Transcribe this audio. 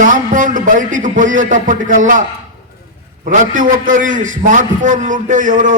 Compound బయటికి పోయేటప్పటికల్లా ప్రతి ఒక్కరి స్మార్ట్ ఫోన్లు ఉంటే ఎవరో.